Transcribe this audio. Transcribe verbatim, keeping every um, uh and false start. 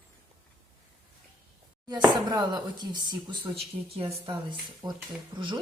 Я собрала оті всі кусочки, які остались от кружочків.